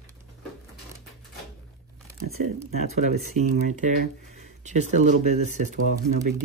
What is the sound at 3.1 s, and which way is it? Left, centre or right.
Speech, right.